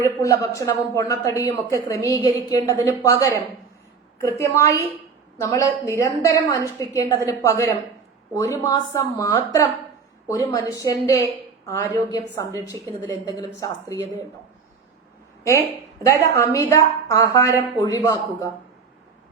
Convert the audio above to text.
കൊഴുപ്പുള്ള ഭക്ഷണവും പൊണ്ണത്തടിയും ഒക്കെ ക്രമീകരിക്കേണ്ടതിന് പകരം, കൃത്യമായി നമ്മൾ നിരന്തരം അനുഷ്ഠിക്കേണ്ടതിന് പകരം ഒരു മാസം മാത്രം ഒരു മനുഷ്യന്റെ ആരോഗ്യം സംരക്ഷിക്കുന്നതിൽ എന്തെങ്കിലും ശാസ്ത്രീയതയുണ്ടോ? അതായത് അമിത ആഹാരം ഒഴിവാക്കുക.